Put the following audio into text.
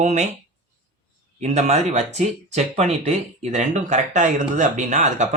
எப்பவுமே இந்த மாதிரி வச்சு செக் பண்ணிவிட்டு இது ரெண்டும் கரெக்டாக இருந்தது அப்படின்னா அதுக்கப்புறம்.